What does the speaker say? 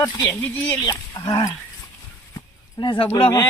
પહેરી જઈએ લ્યા. હા. લે જબુડા.